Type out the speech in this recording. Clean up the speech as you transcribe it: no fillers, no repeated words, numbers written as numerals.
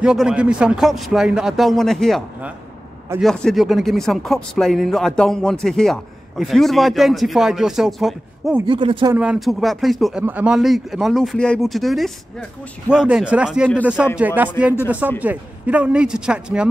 You're going to give me some cop-splaining that I don't want to hear. Huh? You said you're going to give me some cop-splaining that I don't want to hear. Okay, if you would have identified yourself properly, well, you're going to turn around and talk about police. But am I lawfully able to do this? Yeah, of course you can. Well then, so that's the end of the subject. That's the end of the subject. You don't need to chat to me. I'm